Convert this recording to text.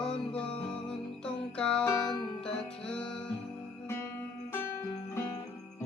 อนวอนต้องการแต่เธอ